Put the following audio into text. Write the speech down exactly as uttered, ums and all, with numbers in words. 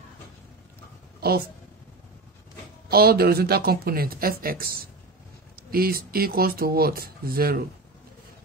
Of all the horizontal component F X is equals to what? zero.